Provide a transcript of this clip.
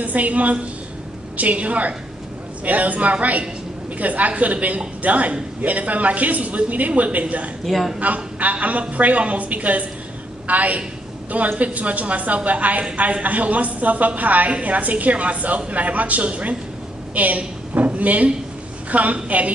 The same month, change your heart. And that was my right, because I could have been done. And if my kids was with me, they would have been done. Yeah. I'm a pray almost because I don't want to put too much on myself, but I hold myself up high and I take care of myself and I have my children, and men come at me.